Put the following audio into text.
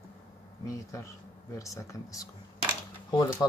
meter per second square. هو اللي طالب.